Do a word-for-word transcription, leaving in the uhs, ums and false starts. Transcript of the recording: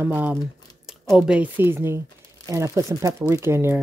Um, Old Bay seasoning, and I put some paprika in there.